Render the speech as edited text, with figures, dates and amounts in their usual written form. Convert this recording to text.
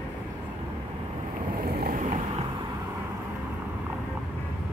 (no speech)